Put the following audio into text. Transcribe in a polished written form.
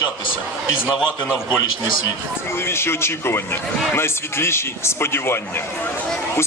Пізнавати навколишній світ. Сміливіші очікування, найсвітліші сподівання. У